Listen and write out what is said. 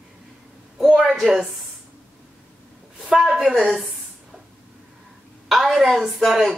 Gorgeous, fabulous items that I